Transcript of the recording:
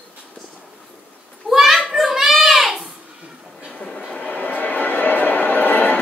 Ho hem promès!